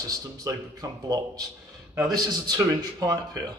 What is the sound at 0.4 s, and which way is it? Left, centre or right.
Speech, right.